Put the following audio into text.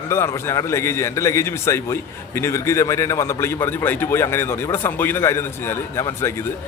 വരേണ്ടതാണ്. പക്ഷേ ഞങ്ങളുടെ ലഗേജ്, എന്റെ ലഗേജ് മിസ്സായി പോയി. പിന്നെ ഇവർക്ക് ഇതേമാതിരി തന്നെ വന്നപ്പോഴേക്കും പറഞ്ഞ് ഫ്ലൈറ്റ് പോയി അങ്ങനെയെന്ന് പറഞ്ഞു. ഇവിടെ സംഭവിക്കുന്ന കാര്യം എന്ന് വെച്ച് കഴിഞ്ഞാൽ ഞാൻ മനസ്സിലാക്കിയത്,